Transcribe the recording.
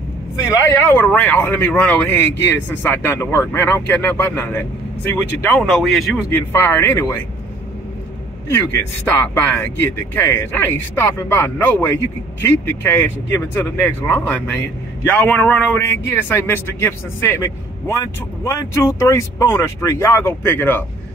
See, like y'all would have ran, oh, let me run over here and get it since I done the work. Man, I don't care nothing about none of that. See, what you don't know is you was getting fired anyway. You can stop by and get the cash. I ain't stopping by nowhere. You can keep the cash and give it to the next line, man. Y'all want to run over there and get it? Say Mr. Gibson sent me. 123 Spooner Street. Y'all go pick it up.